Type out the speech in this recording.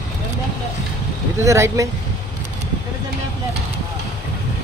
Ritu, right में।